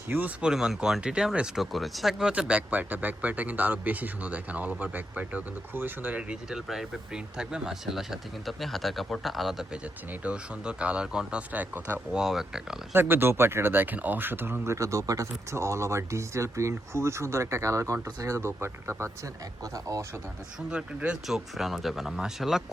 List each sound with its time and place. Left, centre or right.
0.1 s speech: right
0.4 s speech: centre
9.8 s speech: centre
12.1 s speech: centre
12.9 s speech: right
19.6 s speech: right
20.7 s speech: centre
21.2 s speech: centre